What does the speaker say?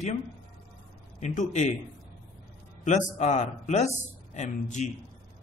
Into A plus R plus mg।